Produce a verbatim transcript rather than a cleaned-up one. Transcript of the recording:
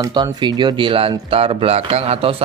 Nonton video di latar belakang atau